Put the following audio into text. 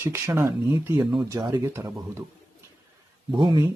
ಶಿಕ್ಷಣ ನೀತಿಯನ್ನು ಜಾರಿಗೆ ತರಬಹುದು. ಭೂಮಿ.